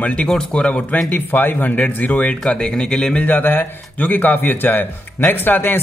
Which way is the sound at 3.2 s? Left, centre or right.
Left.